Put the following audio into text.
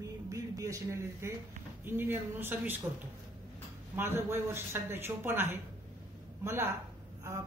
मी Beed BSNL येथे engineer म्हणून service करतो. माझं वय वर्ष सध्या 54 आहे. मला.